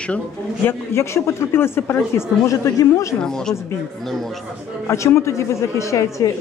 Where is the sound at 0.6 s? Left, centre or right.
Left.